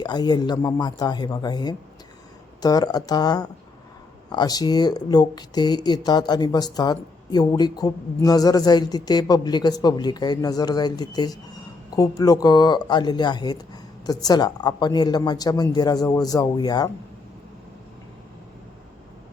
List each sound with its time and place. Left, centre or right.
0.0 s speech: centre